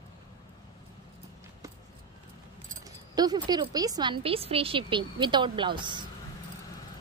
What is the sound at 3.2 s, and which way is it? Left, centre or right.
A woman's voice, centre.